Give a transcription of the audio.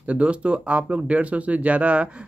तो दोस्तों आप लोग 150 से ज़्यादा।